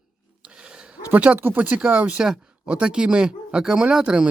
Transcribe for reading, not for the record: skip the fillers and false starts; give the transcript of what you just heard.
Спочатку поцікавився отакими акумуляторами.